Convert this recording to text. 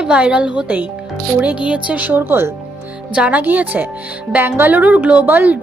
Viral হতেই পড়ে গিয়েছে শোরগোল। জানা গিয়েছে, বেঙ্গালুরুর গ্লোবাল